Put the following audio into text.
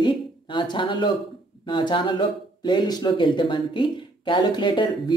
నా ఛానల్లో ప్లేలిస్ట్లోకి వెళ్తే మనకి క్యాలిక్యులేటర్.